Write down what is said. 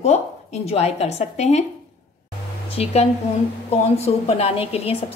को इंजॉय कर सकते हैं। Chicken corn soup बनाने के लिए सबसे